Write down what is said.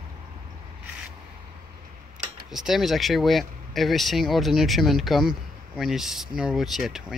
The stem is actually where everything, all the nutriment come when it's no roots yet, when